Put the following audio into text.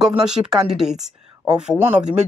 Governorship candidate of one of the major